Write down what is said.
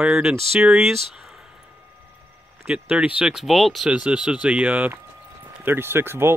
Wired in series to get 36 volts, as this is a 36 volt.